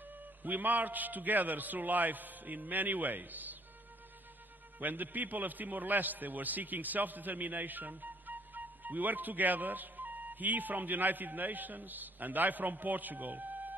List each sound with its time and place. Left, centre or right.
0.4 s a man's voice: right
4.7 s a man's voice: right